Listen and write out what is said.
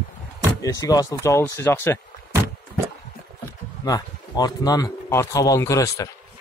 Эшиги ачылып жабылышы жакшы. Мына артынан арткы абалын көрөсүздөр.